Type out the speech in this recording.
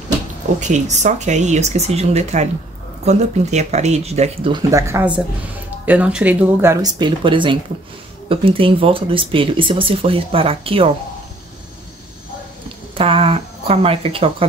Ok, só que aí eu esqueci de um detalhe. Quando eu pintei a parede daqui da casa, eu não tirei do lugar o espelho, por exemplo. Eu pintei em volta do espelho. E se você for reparar aqui, ó, tá com a marca aqui, ó, com a